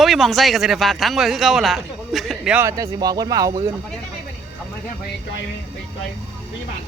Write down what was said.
บ่มีหม่องใส่ก็สิได้ฝากถังไว้คือเก่าล่ะ เดี๋ยวจังสิบอกเพิ่นมาเอามื้ออื่น คำมาแทนไปจอยไปจอยพยาบาล